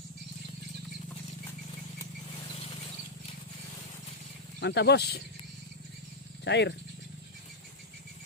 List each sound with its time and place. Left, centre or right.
2.3 s a sound: left
4.6 s speech: left
6.4 s speech: left